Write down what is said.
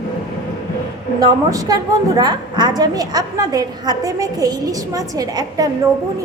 নমস্কার বন্ধুরা, আজ আমি আপনাদের হাতে মেখে ইলিশ মাছের একটা লোভনীয়।